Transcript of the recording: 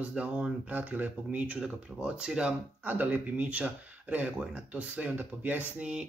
Da on prati Lepog Miću, da ga provocira, a da Lepi Mića reaguje na to sve i onda pobjesni.